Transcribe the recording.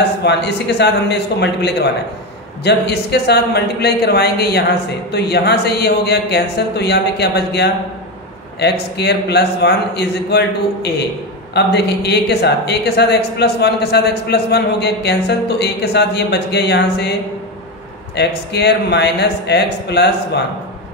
1, इसी के साथ हमने इसको मल्टीप्लाई करवाना है। जब इसके साथ मल्टीप्लाई करवाएंगे यहाँ से, तो यहाँ से ये हो गया कैंसिल, तो यहाँ पे क्या बच गया x square plus 1 is equal to a। अब देखें ए के साथ x plus 1 के साथ x plus 1 हो गया कैंसिल, तो ए के साथ ये बच गया यहाँ से x square minus x plus 1।